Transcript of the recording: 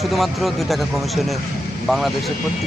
শুধুমাত্র 2 টাকা কমিশনে বাংলাদেশের প্রত্যেক।